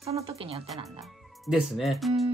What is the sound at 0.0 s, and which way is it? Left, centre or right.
Speech, centre.